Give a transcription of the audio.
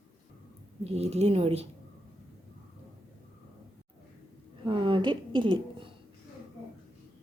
ಇಲ್ಲಿ ನೋಡಿ, ಹಾಗೆ ಇಲ್ಲಿ.